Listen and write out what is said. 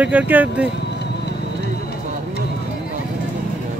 करके।